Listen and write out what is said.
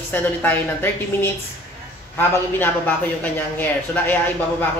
Extend ulit tayo ng 30 minutes habang ibinababa ko yung kanyang hair. So, ibababa ko.